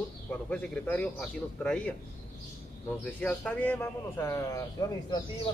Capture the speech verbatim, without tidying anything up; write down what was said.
Cuando fue secretario, así nos traía. Nos decía, está bien, vámonos a Ciudad Administrativa.